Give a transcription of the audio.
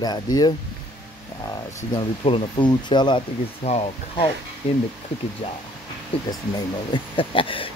Idea. She's gonna be pulling a food trailer. I think it's called Caught in the Cookie Jar. I think that's the name of it.